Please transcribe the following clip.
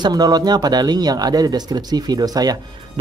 Bisa mendownloadnya pada link yang ada di deskripsi video saya.